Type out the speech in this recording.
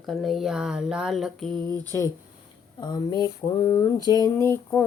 કનૈયા લાલ કી છે. અમે કુંજની.